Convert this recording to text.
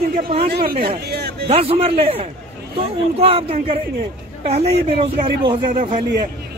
जिनके 5 मरले हैं, 10 मरले हैं, तो उनको आप तंग करेंगे। पहले ही बेरोजगारी बहुत ज्यादा फैली है।